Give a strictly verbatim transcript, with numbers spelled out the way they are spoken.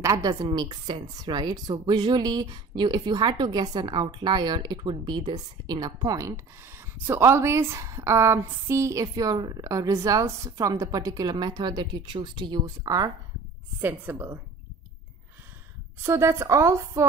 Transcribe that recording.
That doesn't make sense, right? So visually, you if you had to guess an outlier, it would be this inner point. So always um, see if your uh, results from the particular method that you choose to use are sensible. So that's all for.